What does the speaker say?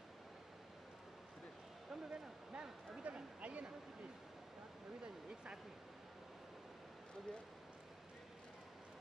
कम रुके ना ma'am, Babita ma'am आइए ना प्लीज। बबीता जी एक साथ में।